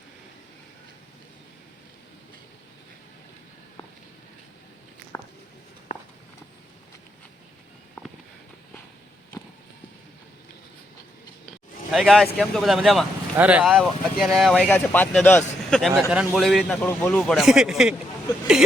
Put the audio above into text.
Hi guys, કેમ છો બધા, મજામાં? અરે. આ અત્યારે વાગ્યા છે 5:10. કેમ કે કરણ બોલે એવી રીતના થોડુંક બોલવું પડે અમારે.